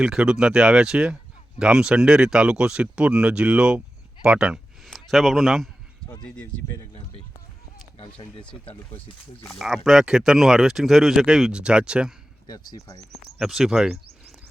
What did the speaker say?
ખેડૂતના ત્યાં આવ્યા છીએ, ગામ સંડેરી, તાલુકો સિદ્ધપુર, જિલ્લો પાટણ. સાહેબ, આપણું નામ? ચૌધરી દેવજીભાઈ રઘુનાથભાઈ, ગામ સંડેસરી, તાલુકો સિદ્ધપુર, જિલ્લો. આપણે આ ખેતરનું હાર્વેસ્ટિંગ થઈ રહ્યું છે, કઈ જાત છે? Pepsi 5. FC 5.